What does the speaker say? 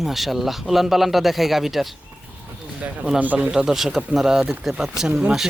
মাশাআল্লাহ, উলান পালানটা দেখাই গাভীটার। উলান পালানটা দর্শক আপনারা দেখতে পাচ্ছেন।